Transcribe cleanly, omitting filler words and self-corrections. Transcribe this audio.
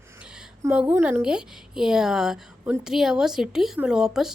ಮಗು ನನಗೆ ಒಂದು 3 ಅವರ್ಸ್ ಇಟ್ಟು ಆಮೇಲೆ ವಾಪಸ್.